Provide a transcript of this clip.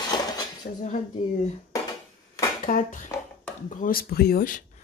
Ça sera des 4 grosses brioches.